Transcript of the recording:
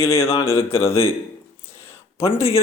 தான் இருக்கிறது. பன்றி.